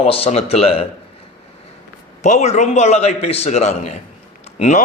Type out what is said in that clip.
வசனத்துல பவுல் ரொம்ப அழகாய் பேசுகிறாருங்க.